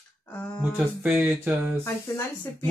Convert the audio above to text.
Muchas fechas. Al final se